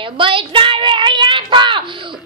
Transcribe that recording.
But it's not really Apple!